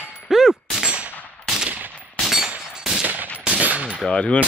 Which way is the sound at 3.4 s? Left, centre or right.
Right.